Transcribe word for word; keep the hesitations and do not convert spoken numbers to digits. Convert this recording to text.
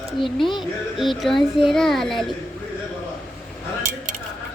దీన్ని వీటిలో ఆడాలి.